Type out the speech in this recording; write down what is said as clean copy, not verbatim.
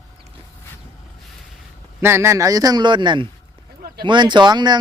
นั่นนั่นเอาอยู่เทิงรถนั่น 12,000 นึง